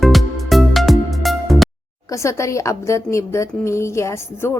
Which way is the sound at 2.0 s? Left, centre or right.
Left.